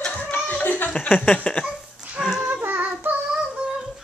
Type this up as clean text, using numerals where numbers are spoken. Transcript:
Let's have a balloon.